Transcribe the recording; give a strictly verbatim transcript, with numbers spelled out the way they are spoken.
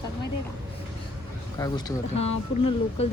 माहिती आहे का? काय गोष्ट करतो? हा, पूर्ण लोकल.